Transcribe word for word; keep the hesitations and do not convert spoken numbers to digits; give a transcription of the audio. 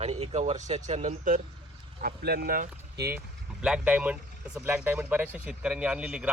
आणि एका वर्षाच्या नंतर आपल्यांना हे ब्लॅक डायमंड, तसं ब्लॅक डायमंड बऱ्याचशा शेतकऱ्यांनी आणलेली.